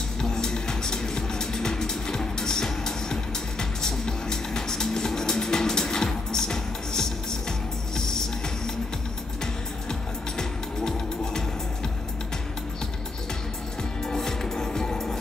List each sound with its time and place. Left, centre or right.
0.2 s music: centre
9.4 s music: centre
14.0 s music: centre